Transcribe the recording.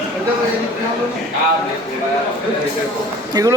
এগুলো।